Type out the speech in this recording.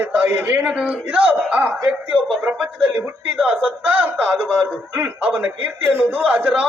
ತಾಯಿ. ಏನದು? ಇದು ವ್ಯಕ್ತಿಯೊಬ್ಬ ಪ್ರಪಂಚದಲ್ಲಿ ಹುಟ್ಟಿದ ಸತ್ತ ಅಂತ ಆಗಬಾರದು. ಅವನ ಕೀರ್ತಿ ಅನ್ನುವುದು ಅಜರಾ.